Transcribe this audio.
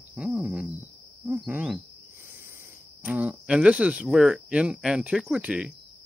And this is where in antiquity,